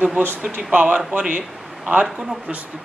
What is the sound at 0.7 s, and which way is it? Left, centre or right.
Speech, right.